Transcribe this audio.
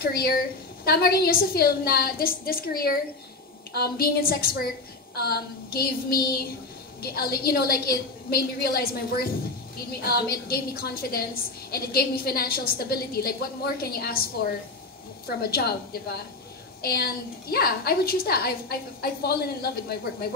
Career. Tama rin yun sa film na this career, being in sex work, gave me, like it made me realize my worth, it gave me confidence, and it gave me financial stability. Like, what more can you ask for from a job, diba? And yeah, I would choose that. I've fallen in love with my work. My